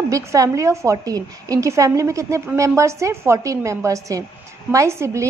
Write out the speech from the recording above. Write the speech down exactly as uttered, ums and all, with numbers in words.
Big family of fourteen. इनकी family में कितने मेंबर्स थे? फोर्टीन मेंबर्स थे। My sibling.